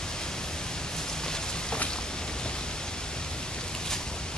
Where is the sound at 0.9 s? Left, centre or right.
Centre.